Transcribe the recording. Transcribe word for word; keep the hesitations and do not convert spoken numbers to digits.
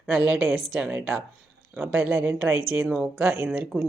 നല്ല ടേസ്റ്റാണ് കേട്ടോ. അപ്പോൾ എല്ലാവരും ട്രൈ ചെയ്ത് നോക്കുക. ഇന്നൊരു കുഞ്ഞ്.